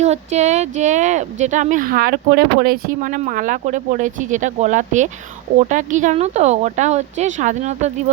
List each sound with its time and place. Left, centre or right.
0.0 s speech: right